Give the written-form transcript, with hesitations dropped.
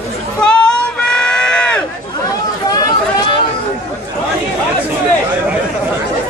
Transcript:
Vogel!